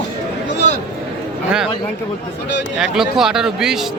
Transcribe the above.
হ্যাঁ, 1 লক্ষ 18-20।